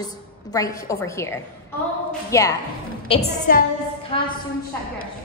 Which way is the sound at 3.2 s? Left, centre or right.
Left.